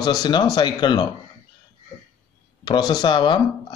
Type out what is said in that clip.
പ്രോസസ്സിനോ സൈക്കിളിനോ, പ്രോസസ്സാവാം.